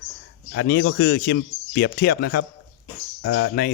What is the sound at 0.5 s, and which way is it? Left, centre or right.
A man's voice, left.